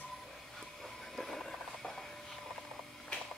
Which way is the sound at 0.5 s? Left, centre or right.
Centre.